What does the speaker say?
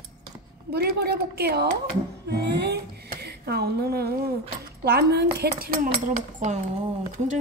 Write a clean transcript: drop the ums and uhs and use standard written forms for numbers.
물을 버려볼게요. 네. 아, 오늘은 라면 게티를 만들어 볼 거예요. 굉장히.